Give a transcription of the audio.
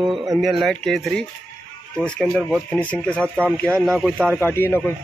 Ambient light K3, तो इसके अंदर बहुत फिनिशिंग के साथ काम किया है, ना कोई तार काटी है ना कोई।